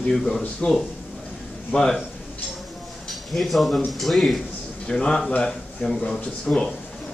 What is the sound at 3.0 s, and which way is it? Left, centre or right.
Speech, centre.